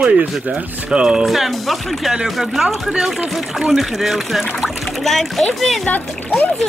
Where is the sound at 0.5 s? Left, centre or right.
Centre.